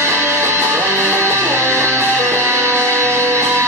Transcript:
(no speech)